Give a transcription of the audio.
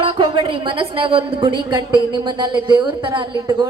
ಹೋಗ್ಬೇಡ್ರಿ. ಮನಸ್ನಾಗ ಒಂದ್ ಗುಡಿ ಕಟ್ಟಿ ನಿಮ್ಮನ್ನಲ್ಲಿ ದೇವ್ರ ತರ ಅಲ್ಲಿ ಇಟ್ಕೊಂಡು.